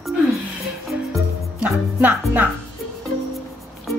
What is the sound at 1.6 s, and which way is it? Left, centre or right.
Speech, right.